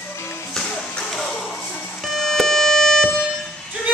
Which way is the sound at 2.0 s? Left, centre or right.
Centre.